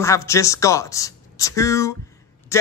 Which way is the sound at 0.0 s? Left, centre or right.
Centre.